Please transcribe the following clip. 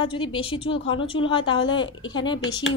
যদি বেশি চুল, ঘন চুল হয় তাহলে এখানে বেশি।